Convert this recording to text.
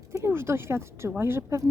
Tyle już doświadczyłaś, że pewne